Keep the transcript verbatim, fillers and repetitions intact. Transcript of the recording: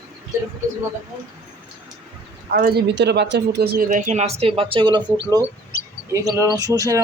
ভিতরে ফুটেজগুলো দেখেন। আর এই যে ভিতরে বাচ্চা ফুটতেছে দেখেন, আজকে বাচ্চাগুলো ফুটলো। এগুলো সরষের।